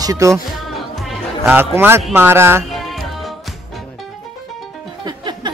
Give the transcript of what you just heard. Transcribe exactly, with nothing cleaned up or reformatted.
Și tu. Acum, Mara.